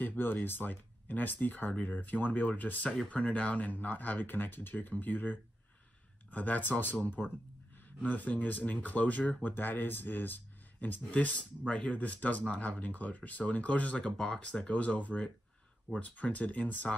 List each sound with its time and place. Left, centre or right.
0.0 s speech: left